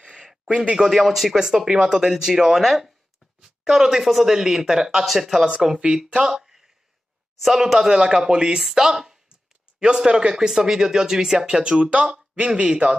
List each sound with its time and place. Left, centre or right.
0.0 s a sound: centre
0.6 s speech: centre
0.8 s speech: centre
1.7 s speech: centre
4.0 s speech: centre
5.0 s speech: centre
6.2 s a sound: centre
7.5 s speech: centre; by 12.9 s right